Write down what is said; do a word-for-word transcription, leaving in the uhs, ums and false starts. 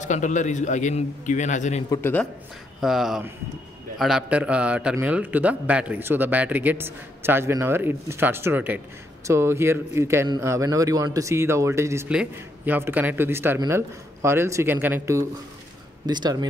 Controller is again given as an input to the uh, adapter uh, terminal to the battery. So the battery gets charged whenever it starts to rotate. So here you can, uh, whenever you want to see the voltage display, you have to connect to this terminal, or else you can connect to this terminal.